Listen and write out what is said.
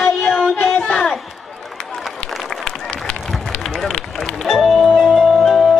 के साथ।